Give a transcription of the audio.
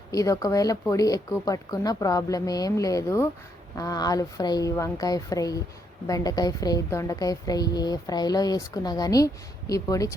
ఇది ఒకవేళ పొడి ఎక్కువ పట్టుకున్న ప్రాబ్లం ఏం లేదు. ఆలు ఫ్రై, వంకాయ ఫ్రై, బెండకాయ ఫ్రై, దొండకాయ ఫ్రై, ఏ ఫ్రైలో వేసుకున్నా కానీ ఈ పొడి.